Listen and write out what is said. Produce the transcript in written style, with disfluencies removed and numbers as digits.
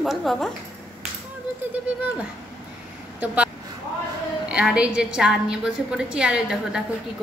বল বাবা, রুটি দিবি বাবা। তো আর এই যে চা নিয়ে বসে পড়েছি। আর এই দেখো দেখো কি।